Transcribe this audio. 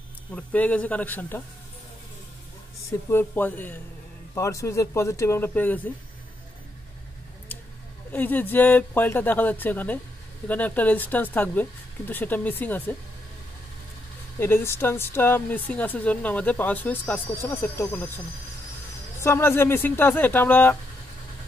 আমরা পেয়ে গেছি কানেকশানটা, সিপিইউর পাওয়ার সুইচের পজিটিভ আমরা পেয়ে গেছি। এই যে যে কয়েলটা দেখা যাচ্ছে এখানে, এখানে একটা রেজিস্ট্যান্স থাকবে, কিন্তু সেটা মিসিং আছে। এই রেজিস্ট্যান্সটা মিসিং আছে জন্য আমাদের পাওয়ার সুইচ কাজ করছে না, সেটটা ওপেন হচ্ছে না। সো আমরা যে মিসিংটা আছে এটা আমরা